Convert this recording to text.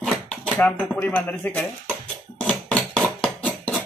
काम को पूरी ईमानदारी से करें।